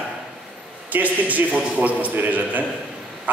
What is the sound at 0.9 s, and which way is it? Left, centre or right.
A man's voice, right.